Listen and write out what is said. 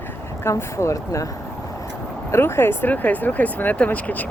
Комфортно. Рухаюсь, рухаюсь, рухаюсь, мене Томочка чекає.